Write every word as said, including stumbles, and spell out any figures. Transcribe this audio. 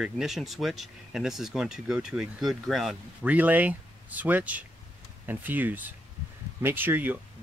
Ignition switch, and this is going to go to a good ground. Relay, switch, and fuse. Make sure you